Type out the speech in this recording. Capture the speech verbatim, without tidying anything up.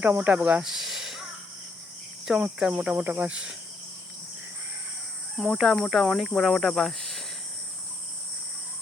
মোটা মোটা গাছ, চমৎকার মোটা মোটা বাঁশ, মোটা মোটা অনেক মোটা মোটা বাঁশ।